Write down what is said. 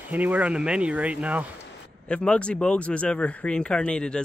Anywhere on the menu right now. If Muggsy Bogues was ever reincarnated as